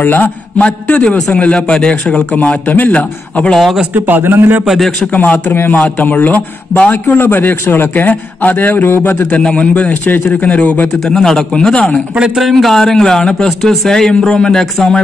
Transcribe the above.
മറ്റു ദിവസങ്ങളിലെ പരീക്ഷകൾക്ക് മാറ്റമില്ല. അപ്പോൾ ഓഗസ്റ്റ് 11-ലെ പരീക്ഷയ്ക്ക് മാത്രമേ മാറ്റമുള്ളൂ. ബാക്കിയുള്ള പരീക്ഷകളൊക്കെ അതേ രൂപത്തിൽ തന്നെ, മുൻപ് നിശ്ചയിച്ചിരിക്കുന്ന രൂപത്തിൽ തന്നെ നടക്കുന്നതാണ്. അപ്പോൾ ഇത്രയും കാര്യങ്ങളാണ് +2 സേ ഇംപ്രൂവ്മെന്റ് എക്സാമുമായി.